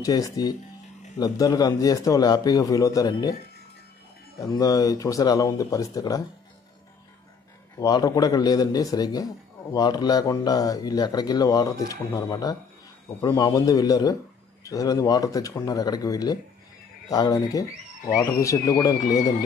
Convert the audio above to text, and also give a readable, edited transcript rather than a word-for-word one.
చేసి లబ్ధిదారులకు అందజేస్తే వాళ్ళు హ్యాపీగా ఫీల్ అవుతారండి. ఎంత చూసారు ఎలా ఉంది పరిస్థితి ఇక్కడ. వాటర్ కూడా ఇక్కడ లేదండి సరిగ్గా. వాటర్ లేకుండా వీళ్ళు ఎక్కడికి వెళ్ళి వాటర్ తెచ్చుకుంటున్నారు అనమాట. ఇప్పుడు మా ముందే వెళ్ళారు చూసారండి, వాటర్ తెచ్చుకుంటున్నారు ఎక్కడికి వెళ్ళి తాగడానికి. వాటర్ ఫెసిలిటీ కూడా వీళ్ళకి లేదండి.